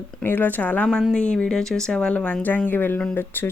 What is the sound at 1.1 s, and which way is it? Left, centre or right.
Speech, centre.